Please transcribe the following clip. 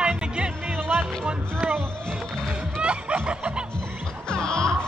Trying to get me to let one through.